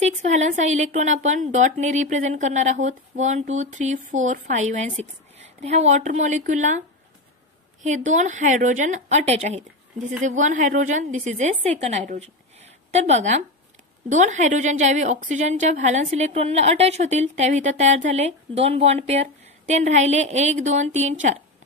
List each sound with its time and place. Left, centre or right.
0.0 s a woman's voice: right
7.8 s a woman's voice: right